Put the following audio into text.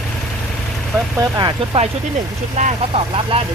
เปิ๊บเปิ๊บชุดไฟชุดที่ 1คือชุดล่างเขาตอบรับแล้วเดี๋ยว